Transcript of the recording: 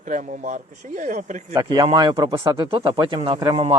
Окремому аркуші. Я його прикріплю. Так я маю прописати тут, а потім на окремому.